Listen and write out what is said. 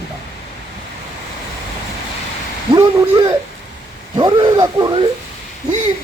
이런 우리의 결의를 갖고 오늘 이